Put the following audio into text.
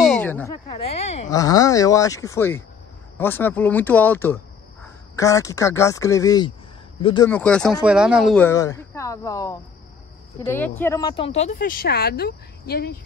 Jana. Um jacaré? Aham, eu acho que foi. Nossa, mas pulou muito alto. Cara, que cagaço que eu levei. Meu Deus, meu coração foi lá na lua agora. Ficava, ó. E daí aqui era o matão todo fechado e a gente